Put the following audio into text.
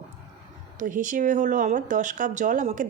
তো হিসেবে হলো আমার 10 কাপ জল আমাকে।